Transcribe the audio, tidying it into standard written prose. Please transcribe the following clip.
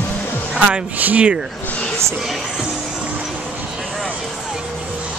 I'm here.